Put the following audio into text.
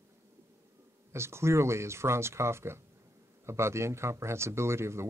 As clearly as Franz Kafka about the incomprehensibility of the